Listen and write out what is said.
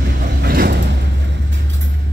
(no speech)